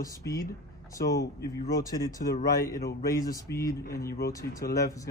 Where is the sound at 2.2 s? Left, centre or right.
Left.